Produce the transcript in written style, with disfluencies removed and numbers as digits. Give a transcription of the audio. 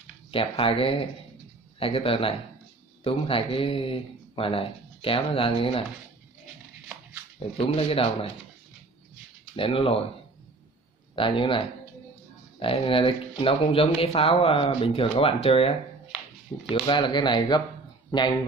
Kẹp hai cái tờ này, túm hai cái ngoài này, kéo nó ra như thế này, để túm lấy cái đầu này để nó lồi ra như thế này. Đấy, nó cũng giống cái pháo bình thường các bạn chơi á, chỉ có cái là cái này gấp nhanh.